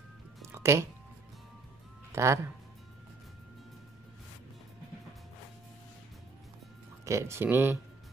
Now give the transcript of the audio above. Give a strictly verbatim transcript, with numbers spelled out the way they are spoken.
Oke. Bentar. Oke, di sini.